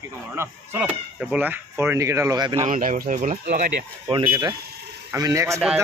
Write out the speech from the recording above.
কি ক'ম আৰু ন, চলো। ব'লা, ফ'ৰ ইণ্ডিকেটাৰ লগাই পিনে আমাৰ ড্ৰাইভাৰ চাই ব'লা। লগাই দিয়া। ফ'ৰ ইণ্ডিকেটাৰ। আমি নেক্সট।